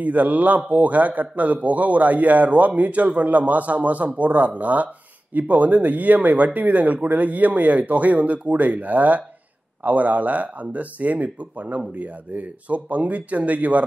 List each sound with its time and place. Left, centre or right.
0.0 s a man's voice: right